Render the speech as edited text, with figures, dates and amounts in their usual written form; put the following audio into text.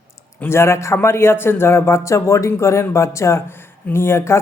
যারা খামারি আছেন, যারা বাচ্চা বোর্ডিং করেন, বাচ্চা নিয়ে কাজ।